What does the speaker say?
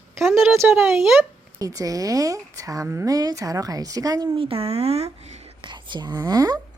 가늘어져라, 얍! 이제 잠을 자러 갈 시간입니다. 가자.